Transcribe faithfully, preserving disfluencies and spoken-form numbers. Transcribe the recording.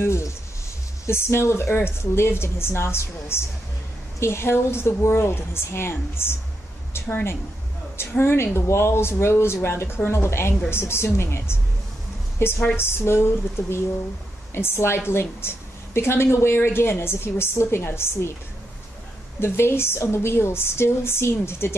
Smooth. The smell of earth lived in his nostrils. He held the world in his hands. Turning, turning, the walls rose around a kernel of anger, subsuming it. His heart slowed with the wheel, and Sly blinked, becoming aware again as if he were slipping out of sleep. The vase on the wheel still seemed to